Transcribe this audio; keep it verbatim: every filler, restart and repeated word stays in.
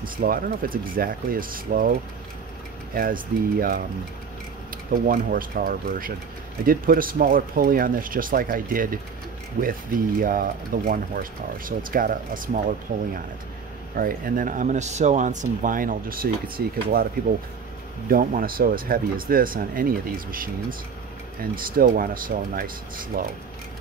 And slow. I don't know if it's exactly as slow as the, um, the one horsepower version. I did put a smaller pulley on this just like I did with the, uh, the one horsepower, so it's got a, a smaller pulley on it. All right, and then I'm gonna sew on some vinyl just so you can see, 'cause a lot of people don't wanna sew as heavy as this on any of these machines and still wanna sew nice and slow.